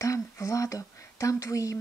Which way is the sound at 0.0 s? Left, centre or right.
Left.